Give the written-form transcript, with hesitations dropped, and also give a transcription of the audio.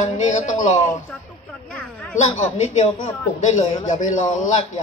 นี่ก็ต้องรอ รากออกนิดเดียวก็ปลูกได้เลย อย่าไปรอรากใหญ่